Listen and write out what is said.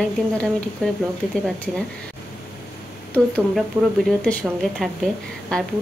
অনেকদিন ধরে আমি ঠিক করে ব্লগ দিতে পারছি না, তো তোমরা পুরো ভিডিওতে সঙ্গে থাকবে আর।